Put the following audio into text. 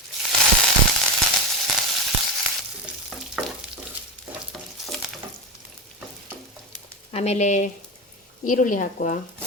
ಆಮೇಲೆ ಈರುಳ್ಳಿ ಹಾಕುವ.